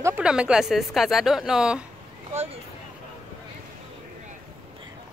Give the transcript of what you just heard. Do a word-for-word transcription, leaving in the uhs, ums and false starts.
I go put on my glasses because I don't know. Hold this.